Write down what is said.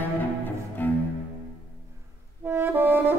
(no speech)